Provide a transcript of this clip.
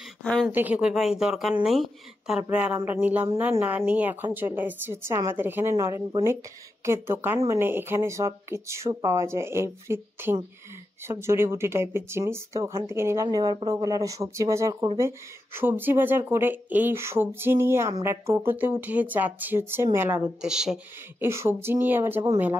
আমি দেখে কই ভাই দরকার নেই। তারপরে আর আমরা নিলাম না, না নিয়ে এখন চলে এসেছি হচ্ছে আমাদের এখানে নরেন বণিকের দোকান। মানে এখানে সব কিছু পাওয়া যায়, এভরিথিং, সব জড়িবুটি টাইপের জিনিস। তো ওখান থেকে নিলাম। নেওয়ার পরে ও বলে আরও সবজি বাজার করবে। সবজি বাজার করে এই সবজি নিয়ে আমরা টোটোতে উঠে যাচ্ছি হচ্ছে মেলার উদ্দেশ্যে। এই সবজি নিয়ে আবার যাবো মেলা।